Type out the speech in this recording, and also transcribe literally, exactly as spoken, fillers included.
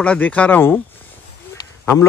थोड़ा दिखा रहा हूँ। हम लोग।